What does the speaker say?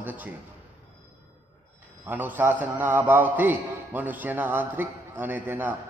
છે. અનુશાસનના અભાવથી મનુષ્યના આંતરિક અને તેના